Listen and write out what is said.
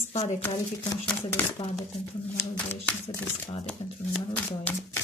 Spade, clarificăm 6 de spade pentru numărul 2, 6 de spade pentru numărul 2.